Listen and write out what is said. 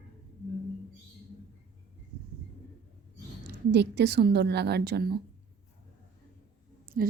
দেখতে সুন্দর লাগার জন্য।